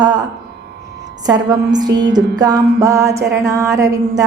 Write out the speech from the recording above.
Sarvam Shri దుర్గాంబాచరణారవిందార్పణమస్తు.